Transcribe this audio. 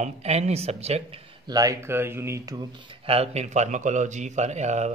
Any subject, like you need to help in pharmacology, for